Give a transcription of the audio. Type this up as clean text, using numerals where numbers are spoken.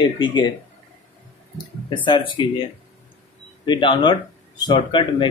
APK, तो search कीजिए, फिर डाउनलोड शॉर्टकट।